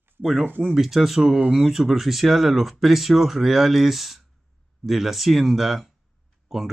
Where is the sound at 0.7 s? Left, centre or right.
Centre.